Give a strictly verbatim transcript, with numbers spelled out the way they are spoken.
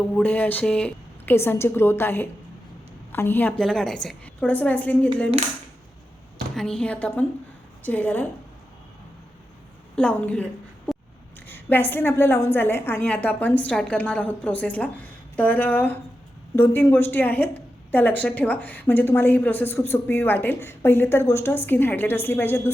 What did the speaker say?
एवढे असे केसांचे ग्रोथ आहे आणि हे आपल्याला काढायचं आहे. थोडंसं वॅसलीन घेतलं आहे मी आणि हे आता आपण चेहऱ्याला लावून घेऊयात. वॅसलीन आपलं लावून झालं आहे आणि आता आपण स्टार्ट करणार आहोत प्रोसेसला. तर दोन तीन गोष्टी आहेत, त्या लक्षात ठेवा, म्हणजे तुम्हाला ही प्रोसेस खूप सोपी वाटेल. पहिली तर गोष्ट, स्किन हायड्रेट असली पाहिजे.